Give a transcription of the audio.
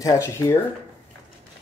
Attach it here.